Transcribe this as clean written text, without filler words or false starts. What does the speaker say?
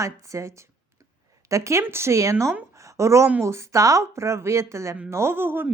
Таким чином, Ромул став правителем нового.